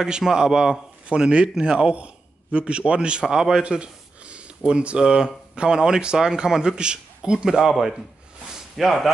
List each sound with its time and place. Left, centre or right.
0.0 s a man's voice: centre
1.1 s a man's voice: right
3.6 s speech: right
7.4 s a man's voice: centre
8.7 s speech: centre